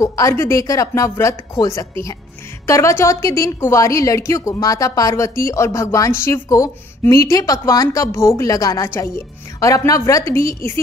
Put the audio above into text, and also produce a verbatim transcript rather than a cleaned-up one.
को अर्घ देकर अपना व्रत खोल सकती हैं। करवा चौथ के दिन कुंवारी लड़कियों को माता पार्वती और भगवान शिव को मीठे पकवान का भोग लगाना चाहिए और अपना व्रत भी इसी।